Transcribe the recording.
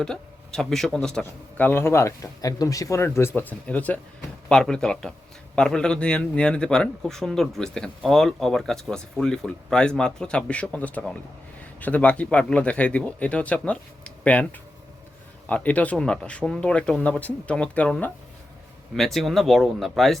এটা 2650 টাকা। কালার হবে আরেকটা, একদম শিফনের ড্রেস পাচ্ছেন। এটা হচ্ছে পার্পেল কালারটা, পার্পেলটা কিন্তু নিয়ে নিতে পারেন, খুব সুন্দর ড্রেস। দেখেন অল ওভার কাজ করা আছে, fully full. Price মাত্র 2650 টাকা অনলি। সাথে বাকি পার্টগুলো দেখাই দিব। এটা হচ্ছে আপনার প্যান্ট, আর এটা হচ্ছে ওন্নাটা। সুন্দর একটা ওন্না পাচ্ছেন, চমৎকার ওন্না, ম্যাচিং ওন্না, বড় ওন্না। প্রাইস।